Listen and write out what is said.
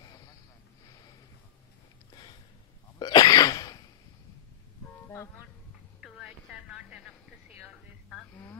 Bye. Two eyes are not enough to see all this, huh?